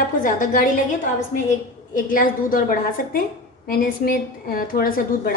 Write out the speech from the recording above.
आपको ज़्यादा गाढ़ी लगे तो आप इसमें एक गिलास दूध और बढ़ा सकते हैं। मैंने इसमें थोड़ा सा दूध बढ़ा।